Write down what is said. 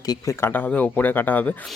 Cake fake কাটা হবে, ওপরে কাটা হবে।